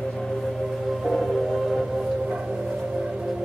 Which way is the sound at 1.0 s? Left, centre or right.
Centre.